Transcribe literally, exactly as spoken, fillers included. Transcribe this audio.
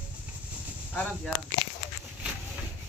આરામથી, આરામથી.